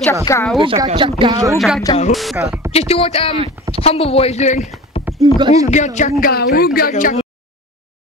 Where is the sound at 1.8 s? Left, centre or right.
Left.